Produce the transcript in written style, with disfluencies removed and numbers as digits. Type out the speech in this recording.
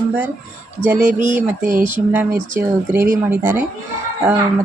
ಸಾಂಬಾರ್, ಜಲೇಬಿ ಮತ್ತು ಶಿಮ್ಲಾ ಮಿರ್ಚ್ ಗ್ರೇವಿ ಮಾಡಿದ್ದಾರೆ.